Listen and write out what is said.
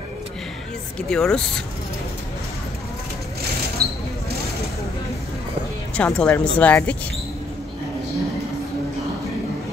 Biz gidiyoruz. Çantalarımızı verdik.